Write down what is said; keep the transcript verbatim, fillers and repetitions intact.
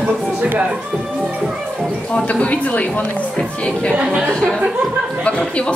Зажигают. О, ты бы видела его на дискотеке вообще. Вокруг него.